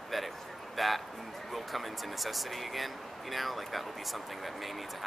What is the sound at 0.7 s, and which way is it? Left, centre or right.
Speech, centre.